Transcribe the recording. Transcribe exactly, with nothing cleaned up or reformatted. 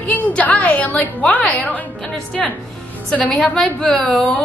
freaking die. I'm like, why? I don't understand. So then we have my boo.